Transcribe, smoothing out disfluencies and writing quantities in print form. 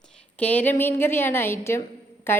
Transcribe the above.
കേരമീൻ കറിയാണ് ഐറ്റം.